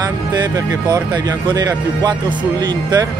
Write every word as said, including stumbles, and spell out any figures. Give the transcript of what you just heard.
Perché porta i bianconeri a più quattro sull'Inter.